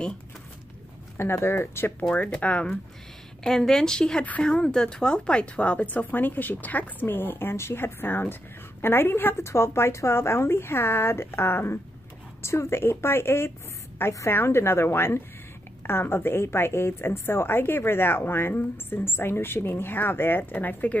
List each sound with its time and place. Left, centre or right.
1.1 s a woman's voice: left
1.9 s speech: left
3.4 s a woman's voice: centre; by 21.0 s left